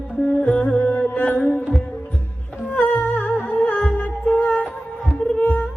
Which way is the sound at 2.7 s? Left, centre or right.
Left.